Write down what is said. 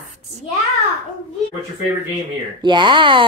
Yeah. What's your favorite game here? Yeah.